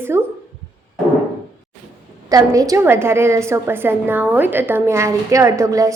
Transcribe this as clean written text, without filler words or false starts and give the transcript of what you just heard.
તમને જો વધારે રસો પસંદ ના હોય તો તમે આ રીતે અડધો ગ્લાસ.